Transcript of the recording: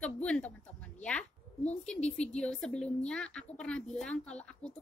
Kebun teman-teman ya. Mungkin di video sebelumnya aku pernah bilang kalau aku tuh